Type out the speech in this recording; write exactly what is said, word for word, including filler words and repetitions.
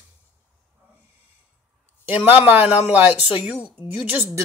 In my mind, I'm like, so you, you just